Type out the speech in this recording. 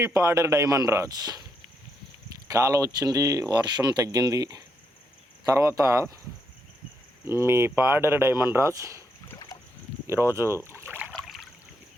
Paderu diamond Raj. కాలం వచ్చింది, వర్షం తగ్గింది. తర్వాత మీ పాడేరు డైమండ్ రాజ్ ఈరోజు.